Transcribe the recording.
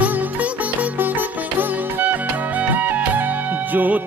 जो।